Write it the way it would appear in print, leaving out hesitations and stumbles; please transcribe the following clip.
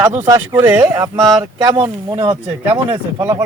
জাদু চাষ করে আপনার কেমন মনে হচ্ছে, কেমন হয়েছে ফলাফল?